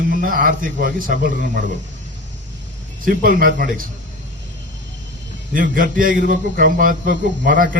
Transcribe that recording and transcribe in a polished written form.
ನಿಮ್ಮನ್ನ ಆರ್ಥಿಕವಾಗಿ ಸಬಲರನ್ನ ಮಾಡಬೇಕು. Simple mathematics. ನೀವು ಗಟ್ಟಿಯಾಗಿರ್ಬೇಕು, ಕಂಬ ಹತ್ಬೇಕು, ಮರ.